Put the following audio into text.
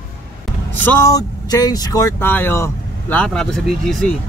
So, change court tayo. Lahat traffic sa BGC.